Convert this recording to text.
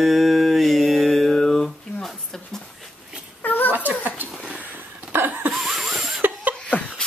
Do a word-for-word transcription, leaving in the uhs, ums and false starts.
You. He wants to watch it.